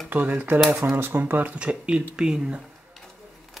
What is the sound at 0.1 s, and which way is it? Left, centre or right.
Speech, right.